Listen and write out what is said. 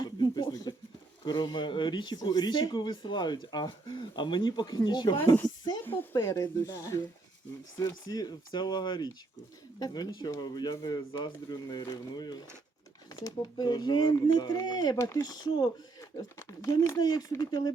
Підписники. Кроме Річику висилають, а мені поки нічого. У вас все попереду ще. Вся увага Річику. Так. Ну нічого, я не заздрю, не ревную. Все попереду. Не Доживемо, да. треба, ти що? Я не знаю, як сюди.